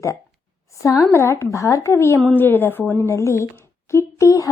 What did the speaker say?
ಸಾಮ್ರಾಟ್ ಭಾರ್ಗವಿಯ ಮುಂದಿಡಿದ ಫೋನಿನಲ್ಲಿ ಕಿಟ್ಟಿ.